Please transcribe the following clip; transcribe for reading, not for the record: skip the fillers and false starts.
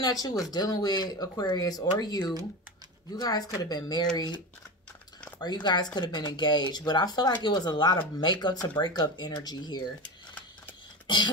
That you was dealing with, Aquarius, or you guys could have been married, or you guys could have been engaged. But I feel like it was a lot of makeup to break up energy here.